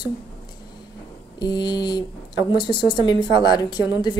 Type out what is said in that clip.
E algumas pessoas também me falaram que eu não deveria.